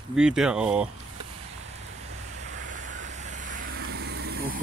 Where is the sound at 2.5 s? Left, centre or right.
Right.